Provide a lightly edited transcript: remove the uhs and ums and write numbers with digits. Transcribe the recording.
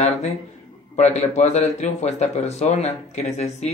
Para que le puedas dar el triunfo a esta persona que necesita.